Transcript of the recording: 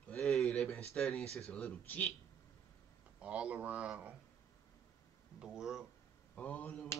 Hey, they been studying since a little jit. All around the world. All around.